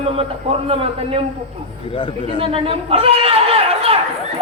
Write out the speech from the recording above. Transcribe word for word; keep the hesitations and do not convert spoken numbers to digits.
ಮತ್ತೆ ಕೊರ್ನ ಮಾತ ನೆಂಪು ಇದು ನನ್ನ ನೆಂಪು. ಅರ್ಧ, ಅರ್ಧ, ಅರ್ಧ.